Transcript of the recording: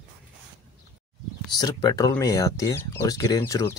सिर्फ पेट्रोल में ये आती है और इसकी रेंज शुरू होती